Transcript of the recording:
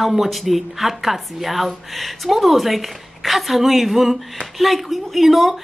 How much they had cats in their house. So mother was like, cats are not even like, you know.